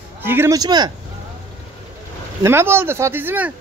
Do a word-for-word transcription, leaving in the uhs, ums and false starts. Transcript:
Yigirma uchmi? Nima bo'ldi? Sotdingizmi?